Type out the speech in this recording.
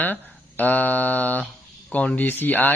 Kondisi